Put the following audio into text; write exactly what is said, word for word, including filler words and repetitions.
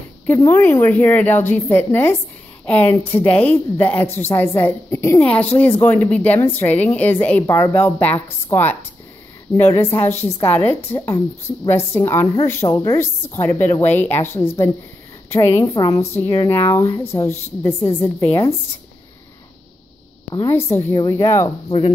Good morning. We're here at L G Fitness, and today the exercise that Ashley is going to be demonstrating is a barbell back squat. Notice how she's got it um, resting on her shoulders, quite a bit of weight. Ashley's been training for almost a year now, so sh-, this is advanced. All right, so here we go. We're gonna